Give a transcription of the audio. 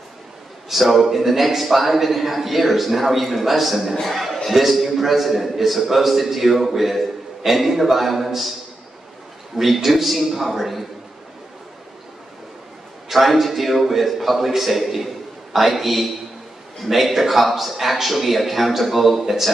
So in the next 5.5 years, now even less than that, this new president is supposed to deal with ending the violence, reducing poverty, trying to deal with public safety, i.e. make the cops actually accountable, etc.